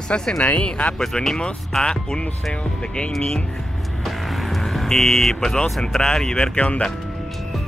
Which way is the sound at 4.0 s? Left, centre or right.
Centre.